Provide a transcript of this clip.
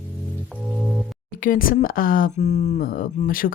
സീക്വൻസും sugar.